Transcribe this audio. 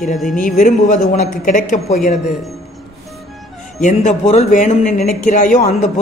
நீ விரும்புவது உனக்கு கிடைக்கப் போகிறது. எந்த பொருள் வேணும்னு நினைக்கிறாயோ அந்த